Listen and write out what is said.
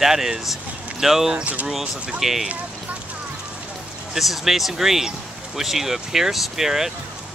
That is, know the rules of the game. This is Mason Green, wishing you a pure spirit.